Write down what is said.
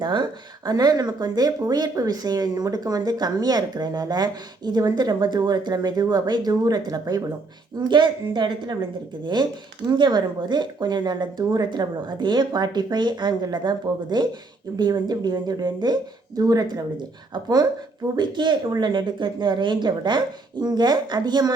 தான். ஆனால் நமக்கு வந்து புவியீர்ப்பு விசை முடுக்கம் வந்து கம்மியாக இருக்கிறதுனால இது வந்து ரொம்ப தூரத்தில் மெதுவாக போய் தூரத்தில் போய் விழும். இங்கே இந்த இடத்துல விழுந்திருக்குது. இங்கே வரும்போது கொஞ்சம் நல்ல தூரத்தில் விழும். அதே 45 ஆங்கிளில் தான் போகுது. இப்படி வந்து இப்படி வந்து இப்படி வந்து தூரத்தில் விழுது. அப்போது புவிக்கே உள்ள நெடுக்க ரேஞ்சை விட இங்கே அதிகமாக.